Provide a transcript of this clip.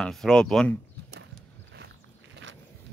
Ανθρώπων.